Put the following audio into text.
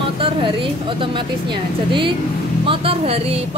Motor dari otomatisnya. Jadi motor dari